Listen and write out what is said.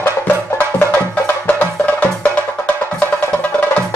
(no speech)